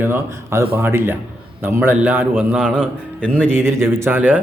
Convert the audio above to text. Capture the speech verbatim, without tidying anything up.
അത് പാടില്ല. നമ്മളെല്ലാവരും ഒന്നാണ് എന്ന രീതിയിൽ ജപിച്ചാൽ.